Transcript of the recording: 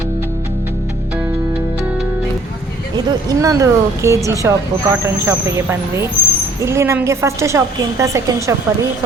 ಇದು ಇನ್ನೊಂದು KG shop, cotton ಶಾಪಿಗೆ ಬಂದ್ವಿ. ಇಲ್ಲಿ ನಮಗೆ ಫಸ್ಟ್ ಶಾಪ್ಗಿಂತ ಸೆಕೆಂಡ್ ಶಾಪಲ್ಲಿ.